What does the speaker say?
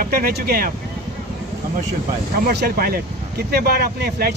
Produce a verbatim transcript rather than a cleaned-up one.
Captain रह चुके हैं आप? Commercial pilot. Commercial pilot. कितने बार आपने फ्लाइट?